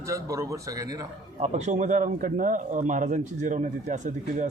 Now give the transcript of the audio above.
बरोबर सगळ्यांनी राहा. अपक्ष उमेदवारांकडनं महाराजांची जिरवण्यात येते असं देखील.